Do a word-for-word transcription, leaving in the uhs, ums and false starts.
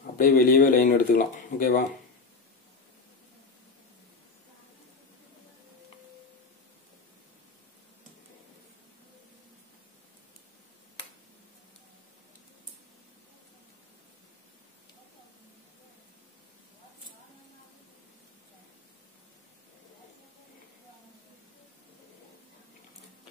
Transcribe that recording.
அப்படியே வெளியவே லைன் எடுத்துக்கலாம். ஓகேவா?